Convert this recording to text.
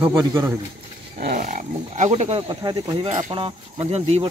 ପରିକର ହେବି। ଆଉ ଗୋଟେ କଥା ଯଦି କହିବା, ଆପଣ ମଧ୍ୟ 2 ବର୍ଷ।